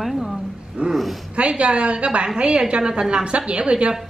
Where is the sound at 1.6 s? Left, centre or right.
Right.